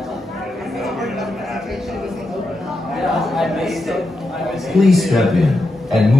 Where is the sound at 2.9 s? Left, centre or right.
Centre.